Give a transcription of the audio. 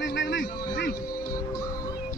Neng, neng, neng.